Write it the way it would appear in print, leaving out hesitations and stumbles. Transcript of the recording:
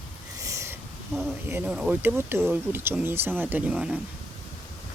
얘는 올 때부터 얼굴이 좀 이상하더니만은.